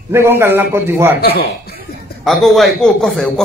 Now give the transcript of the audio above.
Ne ko n kalanna Côte d'Ivoire. A ko wayi, k'o kɔfɛ.